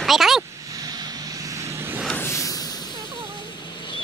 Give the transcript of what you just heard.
Are you coming?